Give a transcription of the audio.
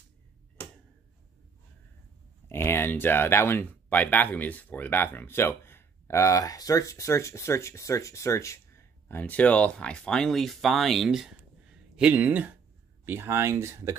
And that one by the bathroom is for the bathroom. So search, search, search, search, search until I finally find hidden behind the